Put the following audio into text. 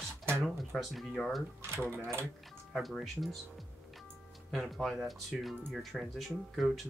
Panel and press VR chromatic aberrations and apply that to your transition. Go to